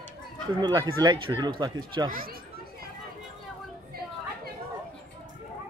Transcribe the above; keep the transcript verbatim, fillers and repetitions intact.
Doesn't look like it's electric, it looks like it's just.